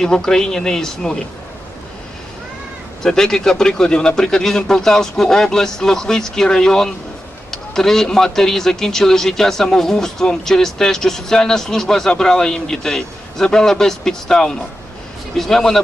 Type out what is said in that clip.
В Україні не існує. Це декілька прикладів. Наприклад, візьмемо Полтавську область, Лохвицький район. Три матері закінчили життя самогубством через те, що соціальна служба забрала їм дітей. Забрала безпідставно. Візьмемо,